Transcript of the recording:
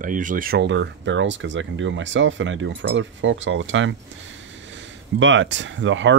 I usually shoulder barrels because I can do them myself, and I do them for other folks all the time. But the hard